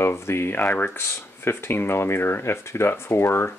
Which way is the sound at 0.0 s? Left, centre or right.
Left.